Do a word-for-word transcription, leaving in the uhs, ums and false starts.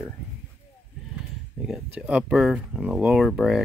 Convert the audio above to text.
You got the upper and the lower bracket.